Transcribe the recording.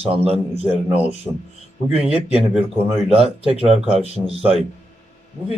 İnsanlığın üzerine olsun. Bugün yepyeni bir konuyla tekrar karşınızdayım. Bu